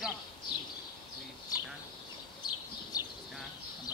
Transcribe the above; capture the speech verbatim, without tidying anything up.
Done. Stand. Stand.